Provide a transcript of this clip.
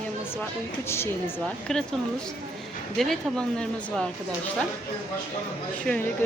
Var, uyku çiçeğimiz var. Kratonumuz, deve tabanlarımız var arkadaşlar. Şöyle.